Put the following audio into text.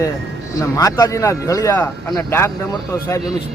અને માતાજીના ભેળિયા અને ડાક ડમર તો સાહેબ એનું.